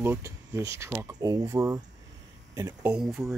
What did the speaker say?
Looked this truck over and over.